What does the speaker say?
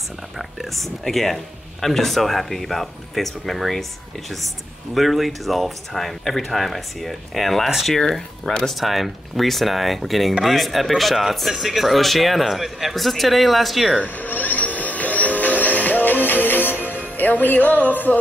Asana practice. Again, I'm just so happy about Facebook memories. It just literally dissolves time every time I see it. And last year, around this time, Reese and I were getting these epic shots for Oceana. This is today last year. And we all.